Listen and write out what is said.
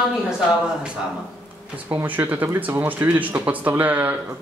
Hasawa hasama. С помощью этой таблицы вы можете увидеть, что, подставляя